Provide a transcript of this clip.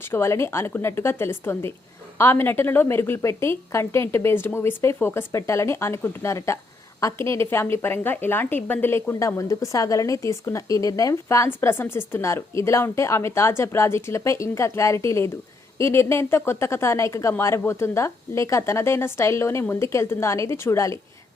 కోవాలని అనుకున్నట్టుగా తెలుస్తోంది. ఆమె నటనలో మెరుగులు పెట్టి content based movies పై ఫోకస్ పెట్టాలని అనుకుంటున్నారట. అక్కినేని ఫ్యామిలీ పరంగా ఎలాంటి ఇబ్బంది లేకుండా ముందుకు సాగాలని తీసుకున్న ఈ నిర్ణయం ఫ్యాన్స్ ప్రశంసిస్తున్నారు. ఇదిలా ఉంటే ఆమె తాజా ప్రాజెక్టులపై ఇంకా క్లారిటీ లేదు. ఈ నిర్ణయంతో కొత్త కథానాయికగా మారబోతుందా లేక తనదైన స్టైల్లోనే ముందుకెళ్తుందా అనేది చూడాలి.